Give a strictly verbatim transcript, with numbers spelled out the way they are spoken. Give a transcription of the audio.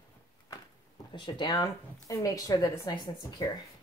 Push it down and make sure that it's nice and secure.